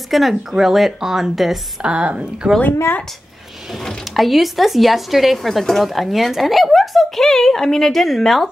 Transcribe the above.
Just going to grill it on this grilling mat. I used this yesterday for the grilled onions and it works okay. I mean, it didn't melt.